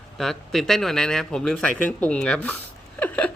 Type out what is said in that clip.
แล้วตื่นเต้นกว่านั้นนะครับผมลืมใส่เครื่องปรุงครับ